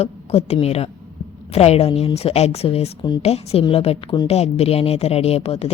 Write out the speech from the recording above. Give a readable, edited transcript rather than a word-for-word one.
కొత్తిమీర, fried onions, eggs వేసుకుంటే సిమ్లో పెట్టుకుంటే ఎగ్ బిర్యానీ అయితే రెడీ అయిపోతుంది.